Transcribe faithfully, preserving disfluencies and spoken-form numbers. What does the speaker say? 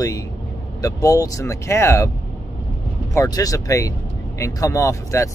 The bolts in the cab participate and come off if that's